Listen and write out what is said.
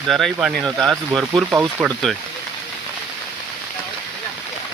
जराही पाणी नव्हतं. आज भरपूर पाऊस पडतोय.